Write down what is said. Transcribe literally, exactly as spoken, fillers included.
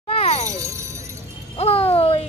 ওই।